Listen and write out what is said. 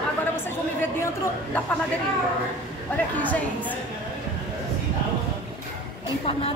Agora vocês vão me ver dentro da panaderia. Olha aqui, gente. Empanada.